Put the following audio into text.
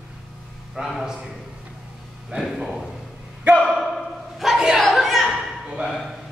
Roundhouse kick. Left forward. Go! Go back.